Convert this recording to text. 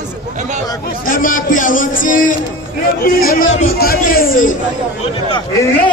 Ẹ máa pe àwọn tí ẹ máa bọ̀ kábíyèsí.